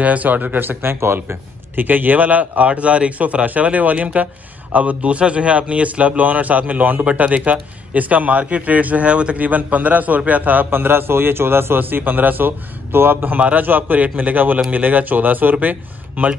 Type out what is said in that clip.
है इसे ऑर्डर कर सकते हैं कॉल पे, ठीक है। ये वाला 8100 फराशा वाले वॉल्यूम का। अब दूसरा जो है आपने ये स्लब लॉन और साथ में लॉन दुपट्टा देखा, इसका मार्केट रेट जो है वो तकरीबन 1500 रुपया था, 1500 या 1480, 1500। तो अब हमारा जो आपको रेट मिलेगा वो मिलेगा 1400 रुपये। मल्टी।